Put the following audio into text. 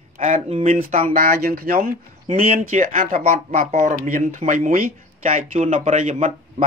Admin ស្តង់ដាយើងខ្ញុំមានជាអត្ថបទបាទព័ត៌មានថ្មីមួយចែកជូនដល់ប្រិយមិត្ត។